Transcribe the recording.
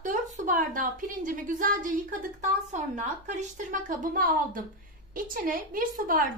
4 su bardağı pirincimi güzelce yıkadıktan sonra karıştırma kabıma aldım. İçine 1 su bardağı